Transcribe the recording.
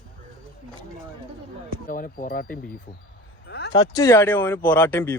അവന് പൊറാട്ടയും ബീഫും. സച്ചു ചാടിയ ഓന് പൊറാട്ടയും ബീഫും.